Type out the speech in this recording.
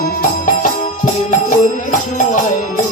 প্রেম করেছো।